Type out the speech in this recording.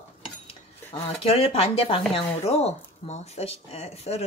결 반대 방향으로 뭐 썰어.